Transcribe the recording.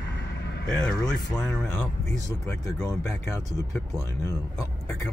Yeah, they're really flying around. Oh, these look like they're going back out to the pip line now. Oh, they're coming.